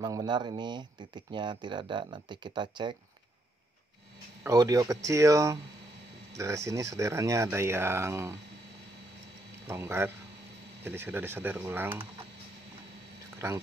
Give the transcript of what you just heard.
Memang benar ini titiknya tidak ada, nanti kita cek. Audio kecil dari sini solderannya ada yang longgar, jadi sudah disolder ulang. Sekarang.